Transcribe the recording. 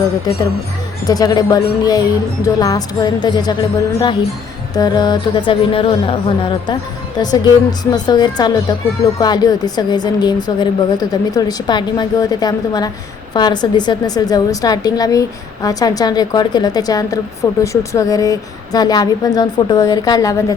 होते. तर ज्याच्याकडे बलून येईल, जो लास्टपर्यंत ज्याच्याकडे बलून राहील, तर तो त्याचा विनर होणार होता. तसं गेम्स मस्त वगैरे चालू होतं. खूप लोकं आली होती, सगळेजण गेम्स वगैरे बघत होतं. मी थोडीशी पाठीमागे होते, त्यामुळे तुम्हाला फारसं दिसत नसेल जवळून. स्टार्टिंगला मी छान छान रेकॉर्ड केलं. त्याच्यानंतर फोटोशूट्स वगैरे झाले. आम्ही पण जाऊन फोटो वगैरे काढला, पण.